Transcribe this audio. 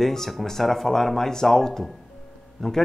Começar a falar mais alto. Não quer